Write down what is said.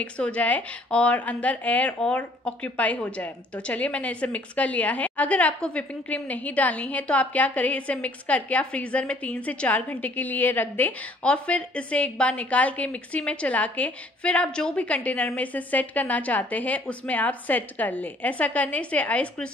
Mix हो जाए और अंदर एयर और ऑक्यूपाई हो जाए। तो चलिए मैंने इसे मिक्स कर लिया है। अगर आपको व्हिपिंग क्रीम नहीं डालनी है तो आप क्या करें, इसे मिक्स करके आप फ्रीज़र में 3 से 4 घंटे के लिए रख दें और फिर इसे एक बार निकाल के मिक्सी में चला के फिर आप जो भी कंटेनर में इसे सेट करना चाहते हैं उसमें आप सेट कर लें। ऐसा करने से आइस।